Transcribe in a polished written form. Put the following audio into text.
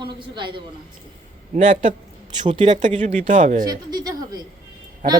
কোনো কিছু গায়ে দেবো না আজকে। না, একটা সুতির একটা কিছু দিতে হবে। সে তো দিতে হবে। একটা।